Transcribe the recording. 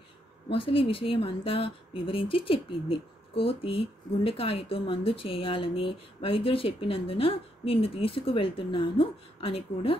మొసలి విషయం అంతా వివరించి చెప్పింది. కోతి గుండెకాయతో మందు చేయాలని వైద్యుడు చెప్పినందున నిన్ను తీసుకువెళ్తున్నాను అని కూడా.